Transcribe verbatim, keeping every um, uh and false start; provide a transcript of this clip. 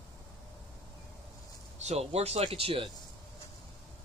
So it works like it should.